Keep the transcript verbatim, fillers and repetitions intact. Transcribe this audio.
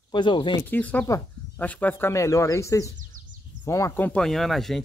Depois eu venho aqui só pra... Acho que vai ficar melhor aí, vocês vão acompanhando a gente.